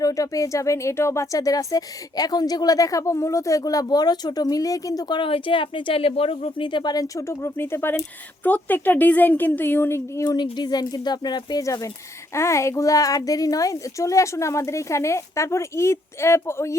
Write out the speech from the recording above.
ওটা পেয়ে যাবেন, এটাও বাচ্চাদের আছে। এখন যেগুলো দেখাবো মূলত এগুলা বড় ছোট মিলিয়ে কিন্তু করা হয়েছে। আপনি চাইলে বড় গ্রুপ নিতে পারেন, ছোট গ্রুপ নিতে পারেন। প্রত্যেকটা ডিজাইন কিন্তু unique unique design কিন্তু আপনারা পেয়ে যাবেন। হ্যাঁ, এগুলা আর দেরি নয়, চলে আসুন আমাদের এখানে। তারপর ঈদ।